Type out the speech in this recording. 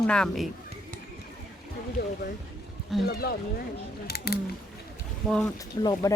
น้ำอีก วิดีโอไป รอบๆนี้ อืม บ่หลบบ่ได้